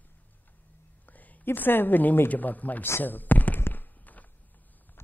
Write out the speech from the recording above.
If I have an image about myself,